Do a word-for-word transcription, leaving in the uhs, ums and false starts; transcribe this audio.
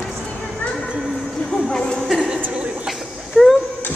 It's really loud.